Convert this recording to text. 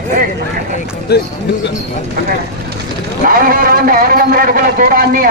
నాలుగో రౌండ్ 600 అడుగుల దూరాన్ని.